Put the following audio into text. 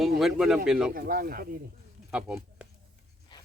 ผมเฮ็ดบ่จำเป็นหรอก ข้างล่างนี่พอดีนี่ ครับผม